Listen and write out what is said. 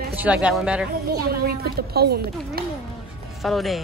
Did you like that one better? I don't want one where you put the pole in the Follow that.